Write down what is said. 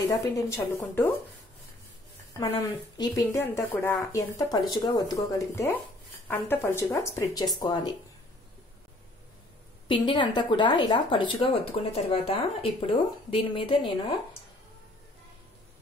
మైదా పిండిని చల్లుకుంటూ మనం ఈ పిండి అంతా కూడా ఎంత పలుచుగా ఒత్తుకోగలిగితే అంత పలుచుగా స్ప్రెడ్ చేసుకోవాలి. పిండిని అంతా కూడా ఇలా పలుచుగా ఒత్తుకున్న తర్వాత ఇప్పుడు దీని మీద నేను